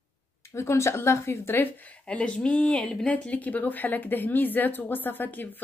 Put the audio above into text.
ويكون ان شاء الله خفيف ظريف على جميع البنات اللي كيبغيو بحال هكذا هميزات ووصفات اللي.